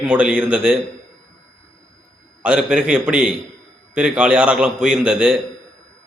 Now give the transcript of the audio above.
மோடில் இருந்தது, அதற்கு பிறகு எப்படி பிறகு காலை யாராக்கெல்லாம் போயிருந்தது.